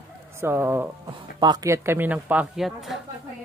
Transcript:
So, paakyat kami ng paakyat.